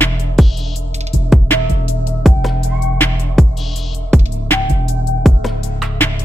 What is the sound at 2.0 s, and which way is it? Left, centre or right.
Music, centre.